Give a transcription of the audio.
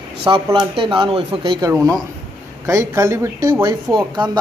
சாப்பிட்லான்ட்டு நானும் ஒய்ஃபும் கை கழுவணும். கை கழுவிட்டு ஒய்ஃபு உக்காந்தாங்க.